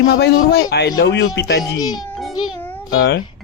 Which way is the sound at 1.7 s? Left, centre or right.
Centre.